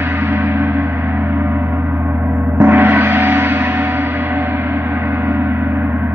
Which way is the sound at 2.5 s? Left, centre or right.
Right.